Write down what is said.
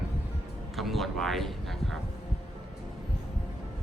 คำนวณไว้นะครับ